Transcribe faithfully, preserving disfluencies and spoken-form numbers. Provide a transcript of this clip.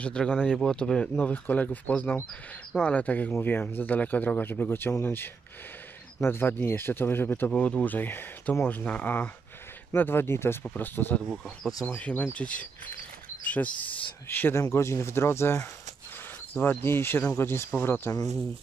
Że Dragona nie było, to by nowych kolegów poznał. No ale tak jak mówiłem, za daleka droga, żeby go ciągnąć na dwa dni jeszcze, to by, żeby to było dłużej, to można, a na dwa dni to jest po prostu za długo. Po co ma się męczyć przez siedem godzin w drodze, dwa dni i siedem godzin z powrotem.